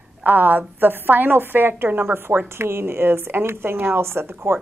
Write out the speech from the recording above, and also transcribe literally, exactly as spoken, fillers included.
Uh, the final factor, number fourteen, is anything else that the court